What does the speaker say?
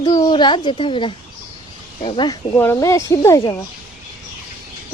দূর, আর যেতে হবে না বাবা, গরমে সিদ্ধ হয়ে যাবা।